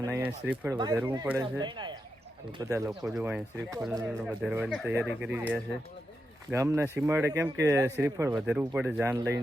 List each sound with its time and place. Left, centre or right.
0.0 s speech: centre
3.0 s speech: centre